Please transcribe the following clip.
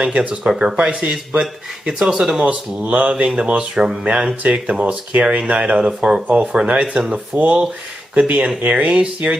Cancer, Scorpio, or Pisces, but it's also the most loving, the most romantic, the most caring night out of all four nights. And the Fool could be an Aries you're